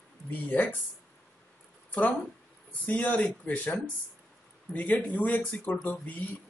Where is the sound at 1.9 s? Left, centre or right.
Left.